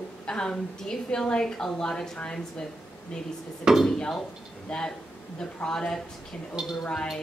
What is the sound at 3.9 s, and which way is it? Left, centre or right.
A woman's voice, centre.